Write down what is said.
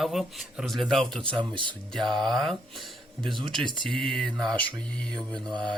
Розглядав тот самий суддя без участі нашої.